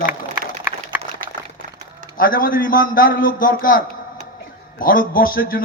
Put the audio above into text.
দরকার। আজ আমাদের ইমানদার লোক দরকার ভারতবর্ষের জন্য।